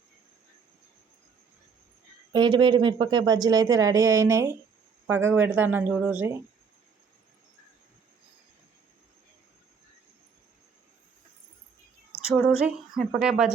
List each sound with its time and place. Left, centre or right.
2.3 s speech: centre
12.5 s speech: centre